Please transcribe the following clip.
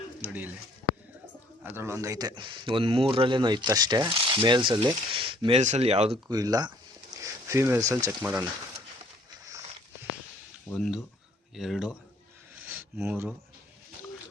ನೋಡಿ ಇಲ್ಲಿ, ಅದರಲ್ಲಿ ಒಂದು ಐತೆ. ಒಂದು ಮೂರರಲ್ಲೇನೋ ಇತ್ತಷ್ಟೇ ಮೇಲ್ಸಲ್ಲಿ. ಮೇಲ್ಸಲ್ಲಿ ಯಾವುದಕ್ಕೂ ಇಲ್ಲ. ಫೀಮೇಲ್ಸಲ್ಲಿ ಚೆಕ್ ಮಾಡೋಣ. 1, 2, 3.